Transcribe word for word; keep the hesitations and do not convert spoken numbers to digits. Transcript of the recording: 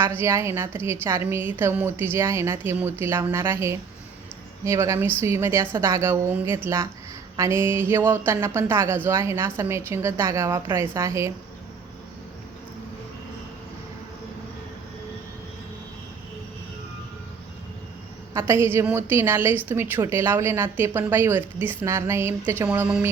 जे आहे ना तर हे चार मी इथं मोती जे आहे ना ते मोती लावणार आहे. हे बघा, मी सुईमध्ये असा धागा ओवून घेतला आणि हे ववताना पण धागा जो आहे ना असा मॅचिंगच धागा वापरायचा आहे. आता हे जे मोती ना लईच तुम्ही छोटे लावले ना ते पण बाईवरती दिसणार नाही, त्याच्यामुळं मग मी.